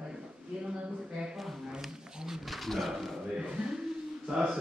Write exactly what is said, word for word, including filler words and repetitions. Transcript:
You don't know who's grandpa, right? No, no, they don't. So I